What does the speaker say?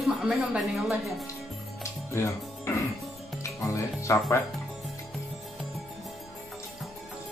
Makme ngenteni ngelih ya. Iya. Oleh capek.